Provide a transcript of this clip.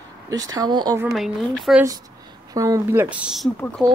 This towel over my knee first, so I won't be like super cold.